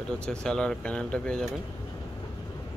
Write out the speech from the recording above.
এটা হচ্ছে সালোয়ার প্যানেলটা পেয়ে যাবেন।